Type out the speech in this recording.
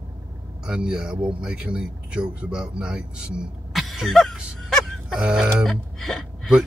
And yeah, I won't make any jokes about knights and dukes. But